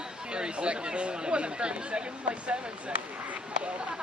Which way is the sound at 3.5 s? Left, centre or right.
Right.